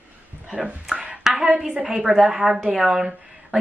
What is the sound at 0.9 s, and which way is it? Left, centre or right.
Hands, right.